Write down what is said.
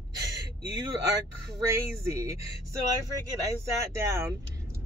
You are crazy. So I sat down.